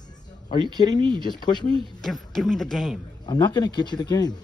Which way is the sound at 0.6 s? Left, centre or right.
Centre.